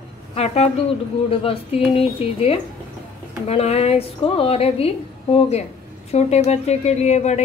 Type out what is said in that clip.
आटा, दूध, गुड़, बस तीन ही चीज़ें बनाया इसको और अभी हो गया। छोटे बच्चे के लिए, बड़े।